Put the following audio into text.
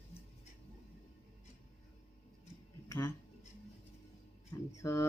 นะคะ หันคอ